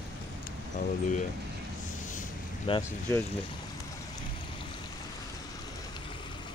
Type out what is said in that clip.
Hallelujah. Massive judgment.